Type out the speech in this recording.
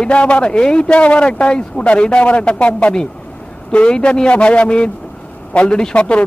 এইটা আবার একটা স্কুটার, এইটা আবার একটা কোম্পানি। তো এইটা নিয়ে ভাই আমি অলরেডি 17।